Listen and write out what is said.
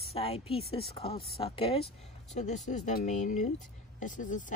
Side pieces called suckers. So this is the main root. This is the